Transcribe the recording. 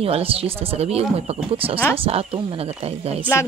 Alas 10 na sa gabi ug may pag-abot sa usa sa atong managatay, guys.